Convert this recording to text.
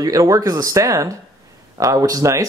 It'll work as a stand, which is nice.